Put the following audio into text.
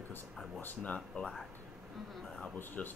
Because I was not black. I was just